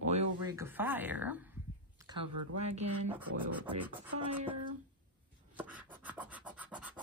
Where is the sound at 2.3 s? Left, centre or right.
Right.